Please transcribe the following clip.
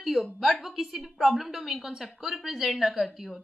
हो, बट वो किसी भी problem domain concept को रिप्रेजेंट ना करती हो।